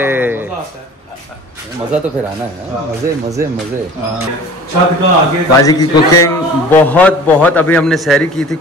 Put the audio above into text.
मज़ा तो फिर आना है, मज़े मज़े मज़े। बाजी की कुकिंग बहुत बहुत, अभी हमने सैरी की थी।